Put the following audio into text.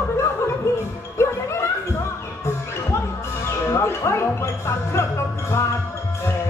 ไปลูกคนละทีหยุดเดี๋ยวนี้นะ ครับลงไปตัดเชือกจนขาด